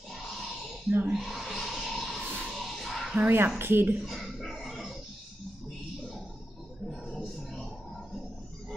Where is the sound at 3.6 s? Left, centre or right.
Right.